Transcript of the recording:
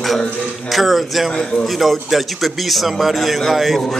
Encourage them, you know, that you could be somebody in life.